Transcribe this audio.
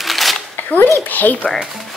Who would eat paper?